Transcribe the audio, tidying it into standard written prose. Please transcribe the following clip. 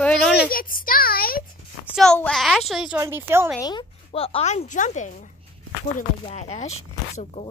We're gonna get started. So Ashley's going to be filming while I'm jumping. Hold it like that, Ash. So go.